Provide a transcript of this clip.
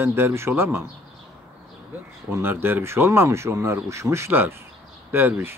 Ben derviş olamam. Onlar derviş olmamış, onlar uçmuşlar. Derviş.